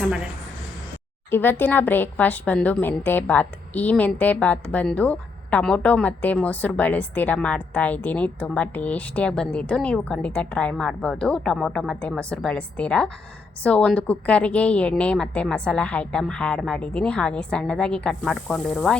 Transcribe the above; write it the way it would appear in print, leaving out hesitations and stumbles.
ಮಾಡೋಣ. ಇವತ್ತಿನ ಬ್ರೇಕ್ಫಾಸ್ಟ್ ಬಂದು ಮೆಂತೆ ಬಾತ್. ಈ ಮೆಂತೆ ಬಾತ್ ಬಂದು ಟೊಮೊಟೊ ಮತ್ತು ಮೊಸರು ಬಳಸ್ತೀರ ಮಾಡ್ತಾ ಇದ್ದೀನಿ. ತುಂಬ ಟೇಸ್ಟಿಯಾಗಿ ಬಂದಿದ್ದು, ನೀವು ಖಂಡಿತ ಟ್ರೈ ಮಾಡ್ಬೋದು. ಟೊಮೊಟೊ ಮತ್ತು ಮೊಸರು ಬಳಸ್ತೀರಾ. ಸೊ ಒಂದು ಕುಕ್ಕರ್ಗೆ ಎಣ್ಣೆ ಮತ್ತು ಮಸಾಲ ಐಟಮ್ ಆ್ಯಡ್ ಮಾಡಿದ್ದೀನಿ. ಹಾಗೆ ಸಣ್ಣದಾಗಿ ಕಟ್ ಮಾಡ್ಕೊಂಡಿರುವ.